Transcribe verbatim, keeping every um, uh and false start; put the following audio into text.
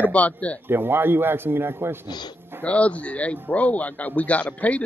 About that. Then why are you asking me that question? Cause hey, bro, I got we gotta pay.